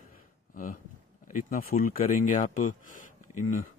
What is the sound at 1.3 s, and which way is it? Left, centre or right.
A man's voice, left.